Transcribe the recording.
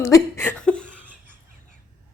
ఉంది.